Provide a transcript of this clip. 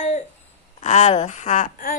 Alha.